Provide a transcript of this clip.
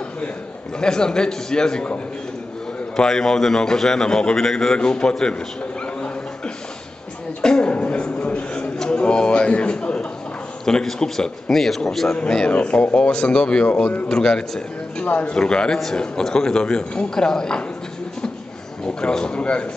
Ne znam gde ću s jezikom. Pa ima ovde mnogo žena, mogo bi negde da ga upotrebiš. Ovaj, To neki skup sat? Nije skup sat, nije. Ovo sam dobio od drugarice. Drugarice? Od koga je dobio? Ukrao je. Ukrao. Drugarice.